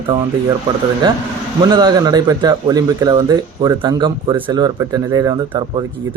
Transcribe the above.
வந்து ஏற்படுத்துதுங்க. முன்னதாக நடைபெற்ற ஒலிம்பிக்கில் வந்து ஒரு தங்கம் ஒரு சில்வர் பெற்ற நிலையில் வந்து தற்போதைக்கு இது.